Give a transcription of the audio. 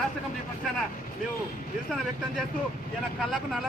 రాష్ట్ర కమిటీ పక్షాన మేము నిరసన వ్యక్తం చేస్తూ ఇలా కళ్ళకు నల్ల.